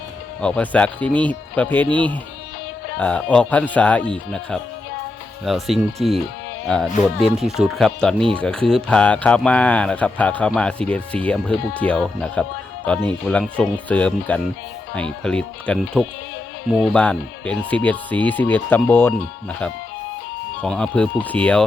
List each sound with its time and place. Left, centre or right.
0.4 s speech: centre
3.0 s speech: centre